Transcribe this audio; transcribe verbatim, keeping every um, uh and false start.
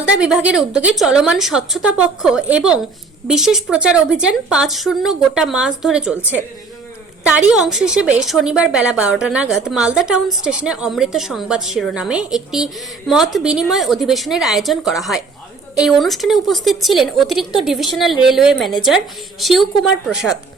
মালদা বিভাগের উদ্যোগে চলমান স্বচ্ছতা পক্ষ এবং বিশেষ প্রচার অভিযান পাঁচ শূন্য গোটা মাস ধরে চলছে। তারই অংশ হিসেবে শনিবার বেলা বারোটা নাগাদ মালদা টাউন স্টেশনে অমৃত সংবাদ শিরোনামে একটি মত বিনিময় অধিবেশনের আয়োজন করা হয়। এই অনুষ্ঠানে উপস্থিত ছিলেন অতিরিক্ত divisional railway manager Shivakumar প্রসাদ।